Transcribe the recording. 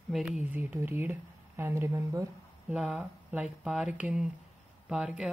Very easy to read and remember. Like park in park.